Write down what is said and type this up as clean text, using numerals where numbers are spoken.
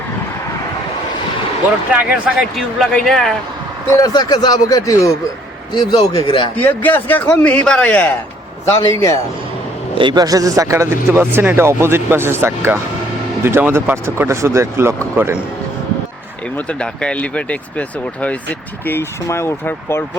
বড় ট্রাকের চাকায় টিউব লাগাই না। তেরার চাকা যাবো কে টিউব টিউব যাবো কে কিরা? টিউব গ্যাস কে কম মিহি বাড়াইয়া জানি না। এই পাশে যে চাকাটা দেখতে পাচ্ছেন এটা অপোজিট পাশের চাক্কা, দুইটার মধ্যে পার্থক্যটা শুধু একটু লক্ষ্য করেন। এই মুহূর্তে ঢাকা এলিভেট এক্সপ্রেসে ওঠা হয়েছে, ঠিক এই সময় ওঠার পর।